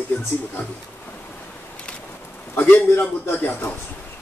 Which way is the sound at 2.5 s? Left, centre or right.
Left.